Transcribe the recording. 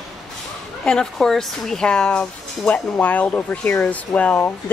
And of course we have Wet n Wild over here as well.